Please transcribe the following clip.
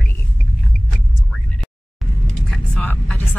Yeah, that's what we're gonna do. Okay, so I decided.